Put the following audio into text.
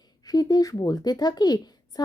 সীতেশ বলতে থাকে,